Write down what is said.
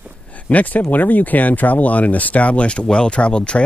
Next tip, whenever you can, travel on an established, well-traveled trail.